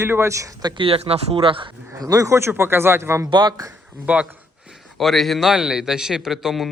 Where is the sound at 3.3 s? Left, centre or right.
Right.